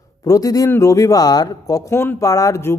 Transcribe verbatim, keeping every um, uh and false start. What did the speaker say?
প্রতিদিন রবিবার কখন পাড়ার যুব।